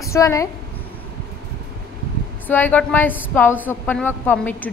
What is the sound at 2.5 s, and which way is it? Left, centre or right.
A woman's voice, centre.